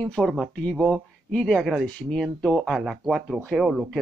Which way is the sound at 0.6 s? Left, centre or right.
Centre.